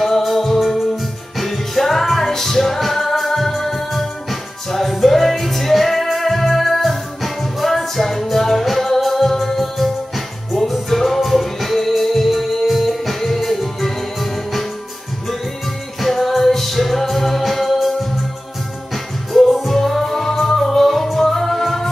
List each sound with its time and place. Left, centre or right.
0.0 s music: centre
16.0 s music: centre
19.3 s music: centre